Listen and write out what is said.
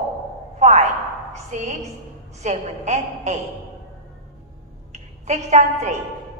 5, 6, 7 and 8. Section 3.